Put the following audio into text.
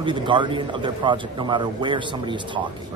Be the guardian of their project no matter where somebody is talking.